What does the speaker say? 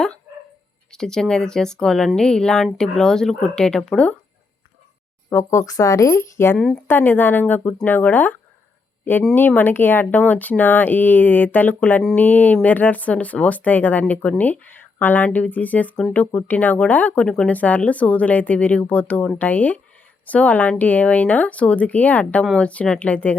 Stitching అయితే చేసుకోవాలండి. ఇలాంటి బ్లౌజులు కుట్టేటప్పుడు ఒక్కొక్కసారి ఎంత నిదానంగా కుట్టినా కూడా ఎన్ని మనకి అడ్డం వచ్చినా ఈ తలుకులన్నీ మిర్రర్స్ వస్తాయి కదండి కొన్ని, అలాంటివి తీసేసుకుంటూ కుట్టినా కూడా కొన్ని కొన్నిసార్లు సూదులు అయితే విరిగిపోతూ ఉంటాయి. సో అలాంటివి ఏవైనా సూదికి అడ్డం వచ్చినట్లయితే.